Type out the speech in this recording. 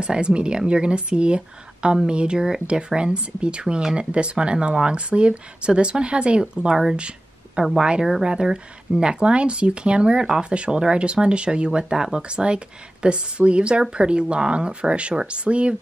Size medium. You're gonna see a major difference between this one and the long sleeve. So this one has a large, or wider rather, neckline, so you can wear it off the shoulder. I just wanted to show you what that looks like. The sleeves are pretty long for a short sleeve.